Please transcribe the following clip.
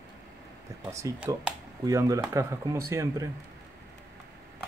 Despacito, cuidando las cajas como siempre.